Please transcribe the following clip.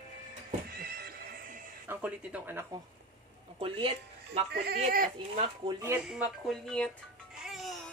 Ang kulit nitong anak ko. Ang kulit. Makulit. As in, makulit, makulit.